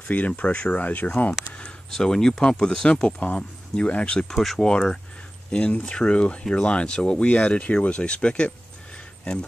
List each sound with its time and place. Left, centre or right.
0.1 s speech: left
2.0 s speech: centre
4.3 s speech: centre
5.5 s speech: left